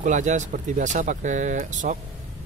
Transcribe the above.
Pukul aja seperti biasa pakai sok.